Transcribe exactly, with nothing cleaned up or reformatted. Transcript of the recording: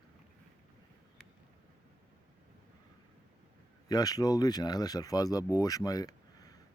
Yaşlı olduğu için arkadaşlar fazla boğuşmayı